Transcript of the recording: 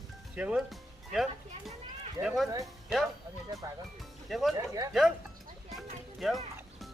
เสียงมึงเสียง เสียงก่อนเสียง เอาเนี่ยใส่ปากก่อน เสียงก่อนเสียง เสียง